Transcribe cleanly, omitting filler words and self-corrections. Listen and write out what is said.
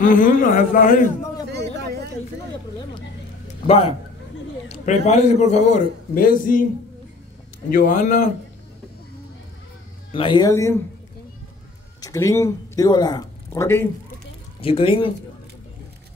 No, está bien. Vaya, prepárense por favor. Bessie, Joana, Nayeli, Chiclín, digo la, aquí, Chiclín.